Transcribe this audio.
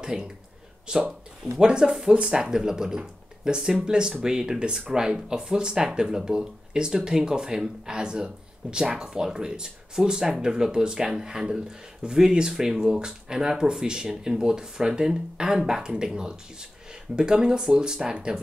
Thing. So, what does a full stack developer do? The simplest way to describe a full stack developer is to think of him as a jack of all trades. Full stack developers can handle various frameworks and are proficient in both front-end and back-end technologies. Becoming a full stack developer